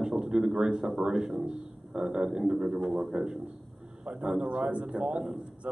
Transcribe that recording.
To do the grade separations at individual locations. By doing the rise and fall? Is that